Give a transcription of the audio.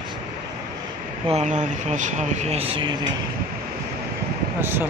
وعلى آلك وأصحابك يا سيدي. السلام.